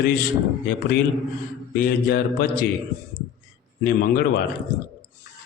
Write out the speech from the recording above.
30 April 2025 ને મંગળવાર.